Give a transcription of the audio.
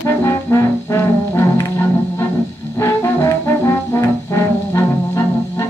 (no speech)